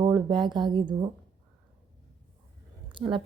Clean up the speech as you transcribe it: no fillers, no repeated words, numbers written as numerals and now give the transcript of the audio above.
7 bag ಆಗಿದ್ವು ಎಲ್ಲ.